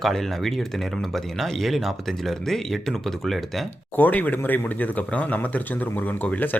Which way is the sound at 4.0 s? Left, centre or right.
Left.